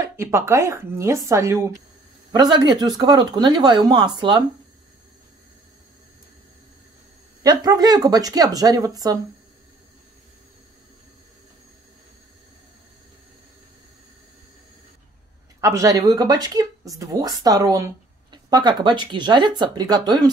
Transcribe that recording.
И пока их не солю. В разогретую сковородку наливаю масло. И отправляю кабачки обжариваться. Обжариваю кабачки с двух сторон. Пока кабачки жарятся, приготовим